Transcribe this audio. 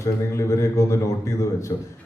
പക്ഷെ നിങ്ങൾ ഇവരെയൊക്കെ ഒന്ന് നോട്ട് ചെയ്ത് വെച്ചോ.